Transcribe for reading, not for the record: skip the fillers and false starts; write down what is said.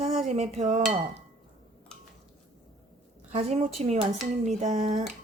산아지 매표 가지무침이 완성입니다.